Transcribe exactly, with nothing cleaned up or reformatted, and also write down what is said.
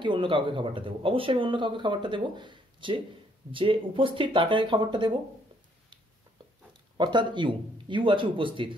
কি অন্য কাউকে খাবারটা দেবো? অবশ্যই আমি অন্য কাউকে খাবারটা দেবো, যে যে উপস্থিত তাকে আগে খাবারটা দেবো, অর্থাৎ ইউ, ইউ আছে উপস্থিত।